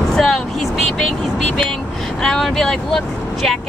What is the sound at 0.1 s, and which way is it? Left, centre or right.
Vehicle, centre.